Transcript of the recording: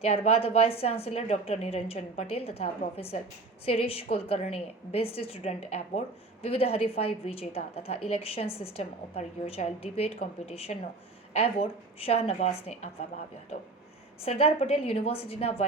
ત્યારબાદ vice chancellor doctor નિરંજન પટેલ તથા professor Shirish કુલકર્ણીએ best student award, વિવિધ હરીફાઈ વિજેતા તથા ઇલેક્શન સિસ્ટમ ઉપર યોજાયેલ ડિબેટ કોમ્પિટિશનનો એવોર્ડ શાહનવાઝને આપવામાં આવ્યો હતો. સરદાર પટેલ યુનિવર્સિટીના.